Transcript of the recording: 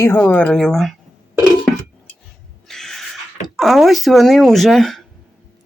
І говорила. А ось вони вже.